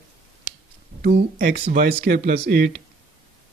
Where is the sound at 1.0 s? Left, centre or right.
Right.